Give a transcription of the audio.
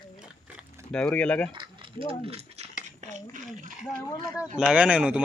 Driver गेला का? लागा नाही ना तुम्हाला.